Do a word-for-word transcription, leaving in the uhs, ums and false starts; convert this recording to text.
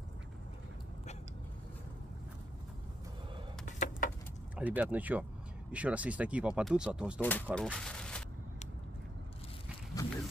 Ребят, ну чё, еще раз, если такие попадутся, то тоже хорош.